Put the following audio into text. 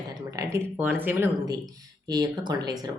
అనమాట. అంటే ఇది కోనసీమలో ఉంది ఈ యొక్క కుండలేశ్వరం.